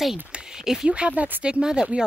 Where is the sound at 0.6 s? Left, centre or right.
Centre.